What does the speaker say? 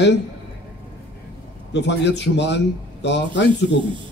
Wir fangen jetzt schon mal an, da reinzugucken.